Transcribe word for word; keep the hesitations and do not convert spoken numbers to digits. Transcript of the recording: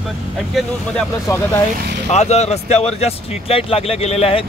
M के न्यूजमध्ये आपलं स्वागत आहे. आज रस्त्यावर ज्या स्ट्रीट लाईट लागल्या गेलेल्या आहेत.